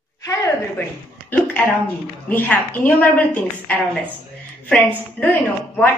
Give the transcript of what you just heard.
Hello everybody, look around you. We have innumerable things around us. Friends, do you know what